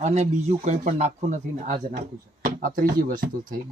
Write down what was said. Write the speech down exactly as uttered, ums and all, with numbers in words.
અને બીજું કંઈ પણ નાખવું નથી ને આ જ નાખવું છે. આ ત્રીજી વસ્તુ થઈ.